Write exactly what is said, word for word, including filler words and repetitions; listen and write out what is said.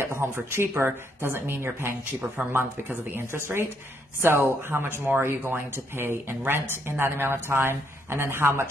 The home for cheaper doesn't mean you're paying cheaper per month because of the interest rate. So how much more are you going to pay in rent in that amount of time? And then how much